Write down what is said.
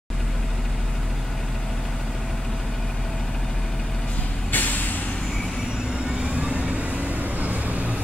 (no speech)